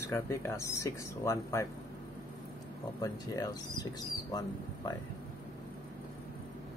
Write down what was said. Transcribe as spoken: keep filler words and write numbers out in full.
Graphic uh, six one five, OpenGL six one five.